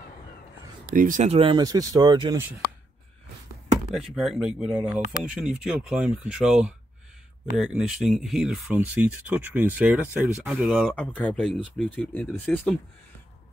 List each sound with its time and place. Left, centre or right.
0.9 s speech: right; by 2.4 s centre
3.9 s speech: centre